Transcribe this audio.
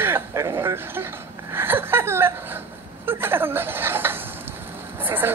എന്ത്? അല്ല, സീസൺ.